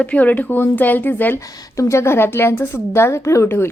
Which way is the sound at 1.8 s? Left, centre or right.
Left.